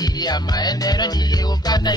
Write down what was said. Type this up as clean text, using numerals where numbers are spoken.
Ya maendeleo nigĩgũka.